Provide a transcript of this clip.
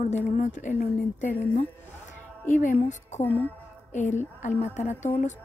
Mordieron los Olentzero, ¿no? Y vemos cómo él, al matar a todos los